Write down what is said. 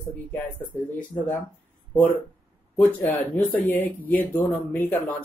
होगी, क्या इसका स्पेसिफिकेशन होगा। और कुछ न्यूज़ तो ये है कि ये दोनों मिलकर लॉन्च।